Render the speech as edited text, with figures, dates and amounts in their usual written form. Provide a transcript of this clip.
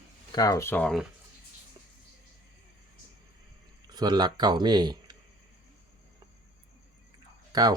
92 ส่วนหลักเก้ามี 9